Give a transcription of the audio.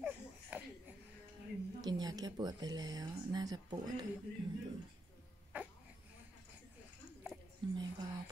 กินยาแก้ปวดไปแล้ว น่าจะปวด ไม่พอ